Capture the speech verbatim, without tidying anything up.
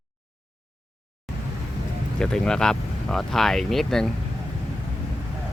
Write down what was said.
จะถึงแล้วครับ ขอถ่ายอีกนิดนึง